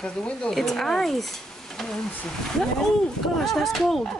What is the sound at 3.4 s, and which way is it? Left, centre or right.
Speech, centre.